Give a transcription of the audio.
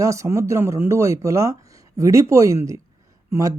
సముద్రం రెండు వైపులా విడిపోయింది.